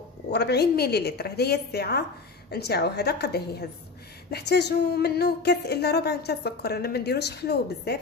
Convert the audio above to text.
و40 مليلتر. هذه هي السعة نتاعو، هذا قد يهز. نحتاجو منه كاس الا ربع نتاع السكر، أنا ما نديروش حلو بزاف.